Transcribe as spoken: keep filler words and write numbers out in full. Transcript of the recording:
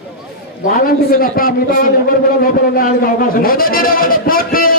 వాలంటీర్లు తప్ప మిగతా వాళ్ళు ఎవరు కూడా లోపల ఉండడానికి అవకాశం లేదు. మొదటి రౌండ్ పూర్తి.